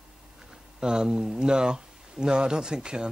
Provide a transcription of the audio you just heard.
No, I don't think.